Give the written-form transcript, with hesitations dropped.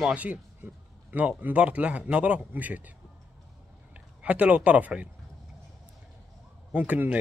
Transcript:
ماشي نظرت له نظرة ومشيت، حتى لو طرف عين ممكن انه.